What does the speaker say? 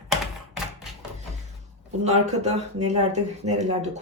Bunun arkada nerelerde.